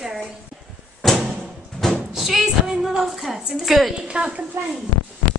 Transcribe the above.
Shoes are in the locker, so Mr. Good. P can't complain.